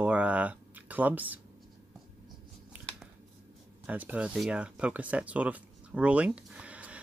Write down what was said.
Clubs, as per the poker set sort of ruling.